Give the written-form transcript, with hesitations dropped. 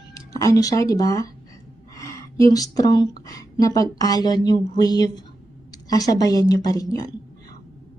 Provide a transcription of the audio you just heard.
Ano siya, di ba? Yung strong na pag-alon, yung wave, sasabayan nyo pa rin yun.